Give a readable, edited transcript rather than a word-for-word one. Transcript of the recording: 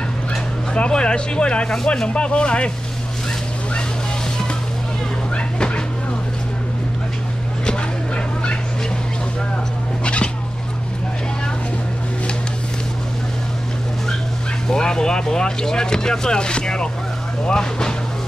三尾来，四尾来，仝款200块来。无啊无啊无啊，这声真正最后一件咯，无啊。